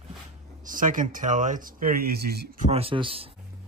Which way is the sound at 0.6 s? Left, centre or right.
Right.